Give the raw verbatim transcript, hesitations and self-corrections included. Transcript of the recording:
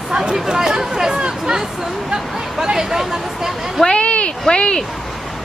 Some people are interested to listen, but they don't understand anything. Wait, wait.